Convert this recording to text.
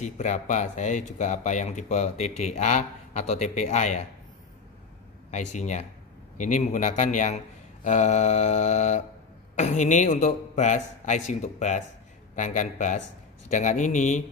Berapa, saya juga apa yang tipe TDA atau TPA ya IC-nya. Ini menggunakan yang ini untuk bass, IC untuk bass, rangkaian bass. Sedangkan ini